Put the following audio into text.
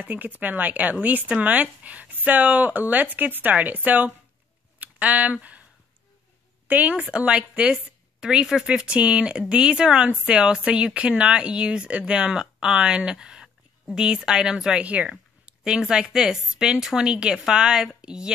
I think it's been like at least a month. So let's get started. So things like this, 3 for 15, these are on sale, so you cannot use them on these items right here. Things like this, spend 20, get 5.